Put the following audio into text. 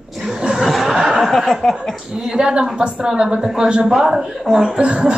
И рядом построила бы такой же бар. Вот.